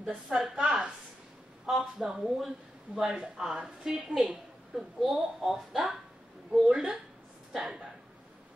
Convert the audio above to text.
The sarkars of the whole world are threatening to go off the gold standard.